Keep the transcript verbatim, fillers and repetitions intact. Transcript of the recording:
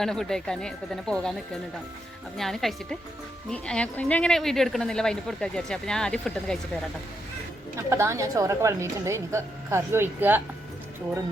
Food കഴിക്കാൻ ഇപ്പോൾ തന്നെ പോകാൻ നിൽക്കുകയാണ് കേട്ടോ. അപ്പോൾ ഞാൻ കഴിച്ചിട്ട് ഇനി ഇനി അങ്ങനെ വീഡിയോ എടുക്കണമെന്നില്ല, വൈൻഡപ്പ് കൊടുക്കാൻ വിചാരിച്ചു. അപ്പോൾ ഞാൻ ആദ്യം ഫുഡൊന്ന് കഴിച്ചിട്ട് വരാം കേട്ടോ. അപ്പോൾ അതാ ഞാൻ ചോറൊക്കെ വിളമ്പിയിട്ടുണ്ട്. എനിക്ക് കറി ഒഴിക്കുക, ചോറ്.